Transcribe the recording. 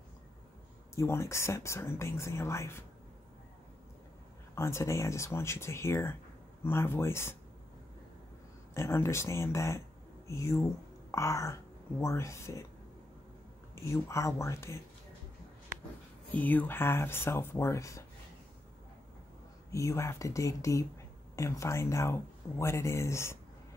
You won't accept certain things in your life. On today, I just want you to hear my voice and understand that you are worth it. You are worth it. You have self-worth. You have to dig deep and find out what it is.